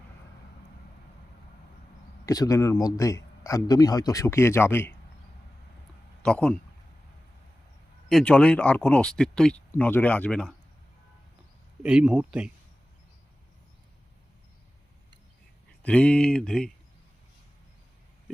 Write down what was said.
কিছুদিনের মধ্যে একদমই হয়তো শুকিয়ে যাবে। তখন এ জলের আর কোনো অস্তিত্বই নজরে আসবে না। এই মুহূর্তে ধীরে ধীরে।